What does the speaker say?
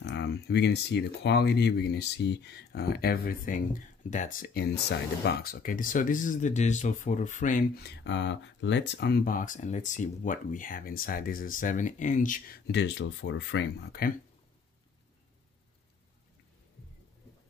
We're gonna see the quality, we're gonna see everything that's inside the box. Okay, so this is the digital photo frame. Let's unbox and let's see what we have inside. This is a 7-inch digital photo frame. Okay.